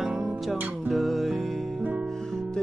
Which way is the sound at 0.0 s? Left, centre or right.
Centre.